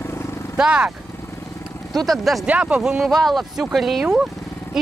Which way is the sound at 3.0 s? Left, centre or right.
Centre.